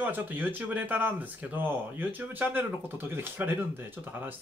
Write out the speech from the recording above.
日はちょっと YouTube ネタなんですけど、YouTube チャンネルのこと時々聞かれるんで、ちょっと話。